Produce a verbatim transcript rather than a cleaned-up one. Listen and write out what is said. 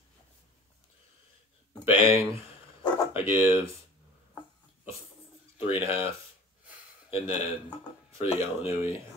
Bang, I give a three and a half. And then for the Alanui,